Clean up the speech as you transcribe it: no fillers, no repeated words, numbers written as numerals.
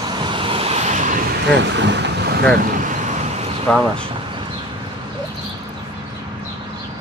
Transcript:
Kaj je, kaj je bilo? Spavaš?